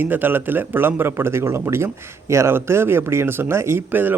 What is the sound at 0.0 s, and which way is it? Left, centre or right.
A man's voice, right.